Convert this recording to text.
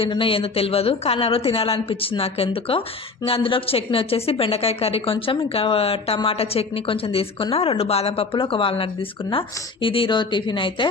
తింటున్నా ఏందో తెలియదు, కానీ ఆ రోజు తినాలనిపించింది నాకు ఎందుకో. ఇంకా అందులో చట్నీ వచ్చేసి బెండకాయ కర్రీ కొంచెం, ఇంకా టమాటా చట్నీ కొంచెం తీసుకున్నా, 2 బాదం పప్పులు, ఒక వాల్నట్ తీసుకున్నా. ఇది ఈరోజు టిఫిన్ అయితే.